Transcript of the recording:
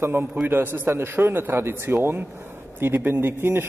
Und Brüder, es ist eine schöne Tradition, die die benediktinische